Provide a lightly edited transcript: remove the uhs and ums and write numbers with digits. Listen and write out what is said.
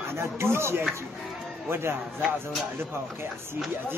Ma'ana dukiya ke wadda za a zauna a rufa wa kai asiri a.